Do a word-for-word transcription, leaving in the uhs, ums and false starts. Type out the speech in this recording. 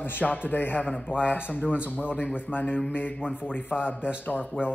In the shop today having a blast. I'm doing some welding with my new MiG one forty-five Best Arc Welder.